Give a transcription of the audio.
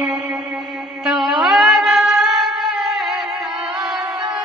तोरा।